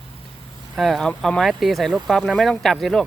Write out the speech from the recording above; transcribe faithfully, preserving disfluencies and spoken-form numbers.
เออเอาเอาไม้ตีใส่ลูกกอล์ฟนะไม่ต้องจับสิลูก